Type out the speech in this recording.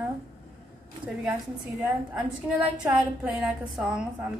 So if you guys can see that, I'm just gonna like try to play like a song or something.